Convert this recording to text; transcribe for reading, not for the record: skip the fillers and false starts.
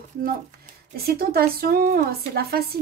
Non. Et ces tentations, c'est de la facilité.